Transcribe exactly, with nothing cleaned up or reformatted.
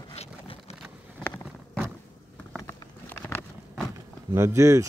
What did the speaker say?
Надеюсь,